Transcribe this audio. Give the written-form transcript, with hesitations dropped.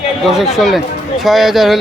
দর্শক শুনলেন, 6000 হলে।